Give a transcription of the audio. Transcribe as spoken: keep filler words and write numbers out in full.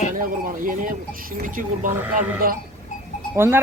Yeniye kurbanı, yeniye şimdiki kurbanlıklar burada. Onlar.